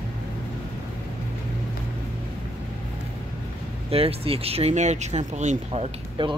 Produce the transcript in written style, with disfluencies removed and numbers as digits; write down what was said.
There's the XtremeAir Trampoline Park. It